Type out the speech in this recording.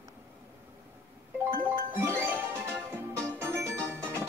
(no speech)